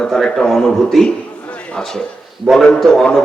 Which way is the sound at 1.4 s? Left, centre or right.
Left.